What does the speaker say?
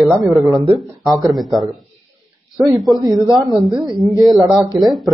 எல்லாம் இவர்கள் வந்து ஆக்கிரமித்தார்கள். ஸோ இப்பொழுது இதுதான் வந்து இங்கே லடாக்கிலே.